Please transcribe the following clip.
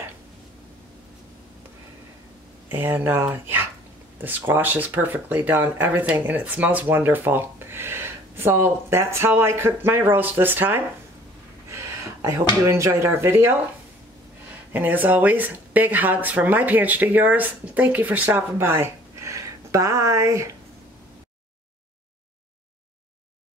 And yeah, the squash is perfectly done, everything, and it smells wonderful. So that's how I cooked my roast this time. I hope you enjoyed our video. And as always, big hugs from my pantry to yours. Thank you for stopping by. Bye.